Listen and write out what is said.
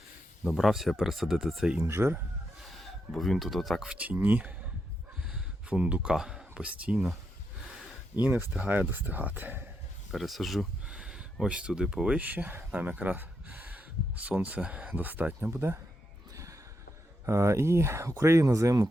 Добрався я пересадити цей інжир, бо він тут отак в тіні фундука постійно і не встигає достигати. Пересаджу ось туди повище, там якраз сонце достатньо буде. І укрию на зиму.